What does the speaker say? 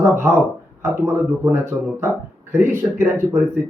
भाव हा तुम्हाला दुखवण्याचा नव्हता. खरी शेतकऱ्यांची परिस्थिती.